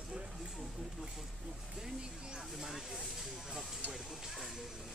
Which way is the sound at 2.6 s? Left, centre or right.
Centre.